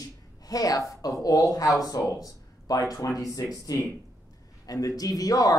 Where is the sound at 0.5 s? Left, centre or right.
Left.